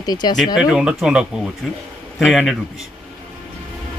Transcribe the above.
ఇచ్చేస్తున్నారు. డిఫెక్ట్ ఉండొచ్చు, ఉండకపోవచ్చు. 300 రూపీస్.